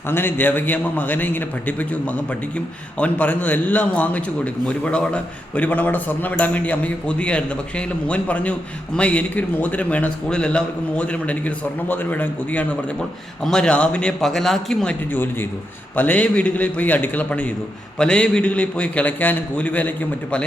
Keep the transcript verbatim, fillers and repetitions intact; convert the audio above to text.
അങ്ങനെ ദേവകിയമ്മ മകനെ ഇങ്ങനെ പഠിപ്പിച്ചു. മകൻ പഠിക്കും, അവൻ പറയുന്നതെല്ലാം വാങ്ങിച്ചു കൊടുക്കും. ഒരു പടവട ഒരു പണവട സ്വർണ്ണം ഇടാൻ വേണ്ടി അമ്മയ്ക്ക് കൊതിയായിരുന്നു. പക്ഷേ എങ്കിലും മോൻ പറഞ്ഞു, അമ്മ എനിക്കൊരു മോതിരം വേണം, സ്കൂളിൽ എല്ലാവർക്കും മോതിരമുണ്ട്, എനിക്കൊരു സ്വർണ്ണ മോതിരം ഇടാൻ കൊതിയാണെന്ന് പറഞ്ഞപ്പോൾ അമ്മ രാവിലെ പകലാക്കി മാറ്റി ജോലി ചെയ്തു. പല വീടുകളിൽ പോയി അടുക്കളപ്പണി ചെയ്തു. പല വീടുകളിൽ പോയി കിളയ്ക്കാനും കൂലിവേലയ്ക്കും മറ്റു പല.